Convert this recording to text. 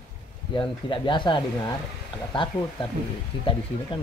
Yang tidak biasa dengar agak takut, tapi kita di sini kan.